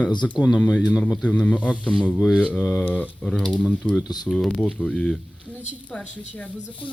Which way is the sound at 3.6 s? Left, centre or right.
Left.